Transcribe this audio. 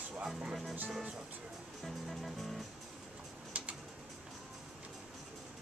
Swap. I'm gonna switch those up too.